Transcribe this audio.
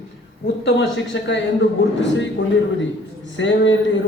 ಉತ್ತಮ ಶಿಕ್ಷಕ ಎಂದು ಗುರುತಿಸಿಕೊಂಡಿರುವಿರಿ. ಸೇವೆಯಲ್ಲಿ.